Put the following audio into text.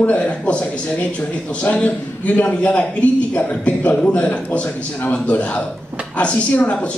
De las cosas que se han hecho en estos años y una mirada crítica respecto a algunas de las cosas que se han abandonado. Así sea una posición.